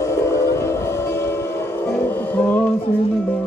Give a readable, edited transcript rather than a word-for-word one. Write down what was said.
Kuh se nuh.